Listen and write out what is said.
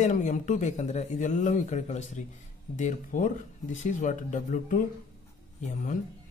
ನಮಗೆ M2 ಬೇಕಂದ್ರೆ ಇದೆಲ್ಲವೂ ಈ ಕಡೆ ಕಳಿಸ್ರಿ. Therefore, this is what? W2 M1.